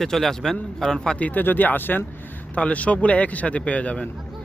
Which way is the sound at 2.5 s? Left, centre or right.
Left.